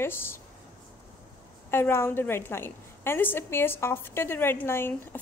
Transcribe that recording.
Around the red line, and this appears after the red line a